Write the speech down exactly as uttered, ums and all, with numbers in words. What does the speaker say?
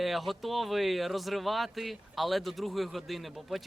Готовий розривати, але до другої години, бо потім.